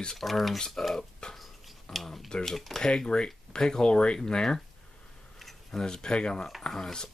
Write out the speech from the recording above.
These arms up. There's a peg hole right in there, and there's a peg on his